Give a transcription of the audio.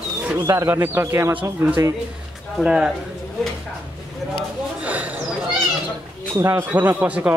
उद्धार गर्ने प्रक्रियामा छौँ, जुन चाहिँ एउटा कुखुराको खोरमा पसेको।